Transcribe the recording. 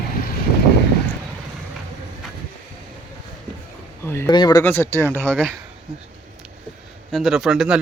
കഴിഞ്ഞ് ഇവിടെ സെറ്റ് ചെയ്യണ്ട. ആകെ എന്താ ഫ്രണ്ടിൽ.